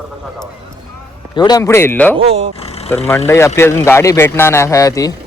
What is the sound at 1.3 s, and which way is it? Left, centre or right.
Speech, centre.